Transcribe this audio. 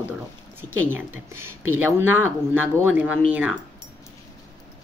Sicché niente, piglia un ago, un agone, mammina.